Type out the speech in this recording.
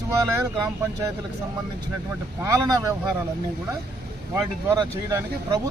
సచివాలయాలు, గ్రామ పంచాయతీలకు సంబంధించినటువంటి పాలనా వ్యవహారాలన్నీ కూడా వాటి ద్వారా చేయడానికి ప్రభుత్వం.